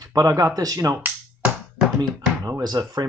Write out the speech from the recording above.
But I've got this, you know, I mean, I don't know, as a frame.